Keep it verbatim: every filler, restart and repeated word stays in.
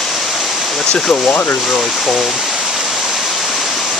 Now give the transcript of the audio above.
I bet you the water's really cold.